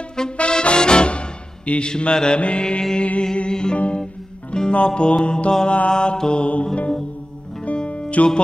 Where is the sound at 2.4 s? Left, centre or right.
Left.